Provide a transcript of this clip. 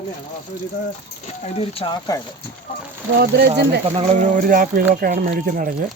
തന്നെയാണ്. വാസ്തവത്തിൽ ഇത് അതിന്റെ ഒരു ചാക്കായത്. ഗോദ്രേജിന്റെ. ഇപ്പം ഞങ്ങൾ ഒരു ചാക്ക് ഇതൊക്കെയാണ് മേടിക്കുന്ന ഇടയ്ക്ക്.